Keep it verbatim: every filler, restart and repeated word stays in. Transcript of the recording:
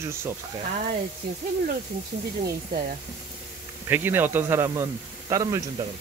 줄 수 없을까요? 아, 지금 새물로 지금 준비 중에 있어요. 백인의 어떤 사람은 다른 물 준다 그러더라고요.